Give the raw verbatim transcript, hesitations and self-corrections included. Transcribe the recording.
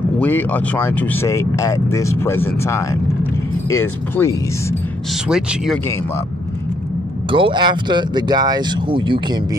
We are trying to say at this present time is please switch your game up. Go after the guys who you can beat.